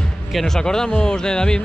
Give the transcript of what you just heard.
Que nos acordamos de David.